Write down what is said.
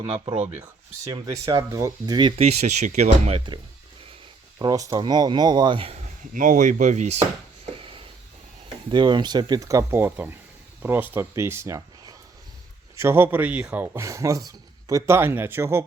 На пробіг 72 тисячі кілометрів. Просто новий B8. Дивимося під капотом. Просто пісня. Чого приїхав? От питання, чого